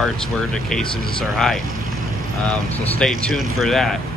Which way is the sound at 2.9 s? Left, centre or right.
Centre.